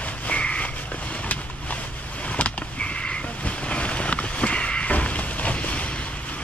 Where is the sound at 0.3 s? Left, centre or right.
Left.